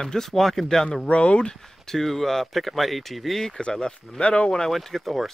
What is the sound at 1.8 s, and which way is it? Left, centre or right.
Speech, centre.